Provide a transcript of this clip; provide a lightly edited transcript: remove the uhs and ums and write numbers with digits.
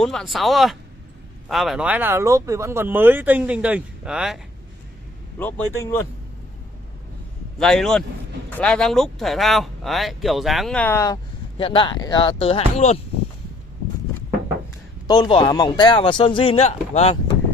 4,6 vạn thôi. À, phải nói là lốp thì vẫn còn mới tinh tinh tinh. Đấy. Lốp mới tinh luôn. Dày luôn. La răng đúc thể thao. Đấy, kiểu dáng hiện đại từ hãng luôn. Tôn vỏ mỏng te và sơn zin đấy. Vâng.